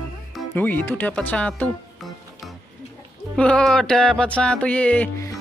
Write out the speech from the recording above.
Wih, itu dapat satu. Wow, dapat satu ye.